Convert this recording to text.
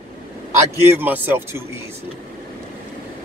I give myself too easily.